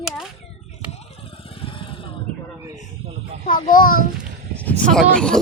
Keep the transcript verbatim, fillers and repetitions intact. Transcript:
ছাগল। ছাগল।